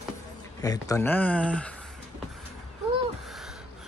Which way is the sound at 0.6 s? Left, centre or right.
Centre.